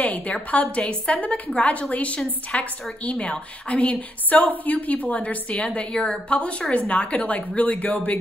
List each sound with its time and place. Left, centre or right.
0.0 s a woman's voice: left